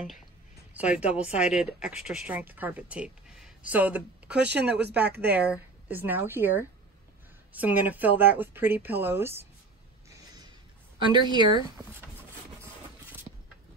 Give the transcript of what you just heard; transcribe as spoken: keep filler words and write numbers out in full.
So I have double-sided extra strength carpet tape. So the cushion that was back there is now here. So I'm gonna fill that with pretty pillows. Under here,